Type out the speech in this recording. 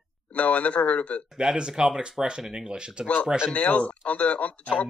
No, I never heard of it. That is a common expression in English. It's an expression for on the chalkboard.